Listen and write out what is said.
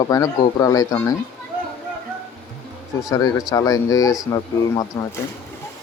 పైన గోపురాలు అయితే ఉన్నాయి. చూసారు, ఇక్కడ చాలా ఎంజాయ్ చేస్తున్నారు పిల్లలు మాత్రం అయితే.